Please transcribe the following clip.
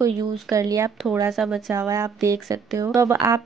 को यूज़ कर लिया, अब थोड़ा सा बचा हुआ है, आप देख सकते हो। तो अब आप